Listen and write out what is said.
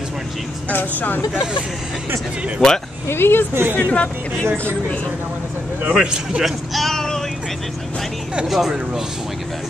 Just wearing jeans. Oh, Sean, that was What? Maybe he was concerned about it being chilly. No, we're sundress. Oh, you guys are so funny. We'll go over the rules when we get back.